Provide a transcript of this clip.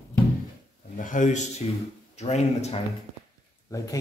And the hose to drain the tank located.